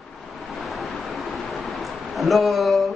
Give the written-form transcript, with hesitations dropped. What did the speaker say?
אני לא.